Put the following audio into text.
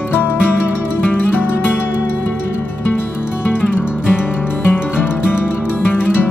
(no speech)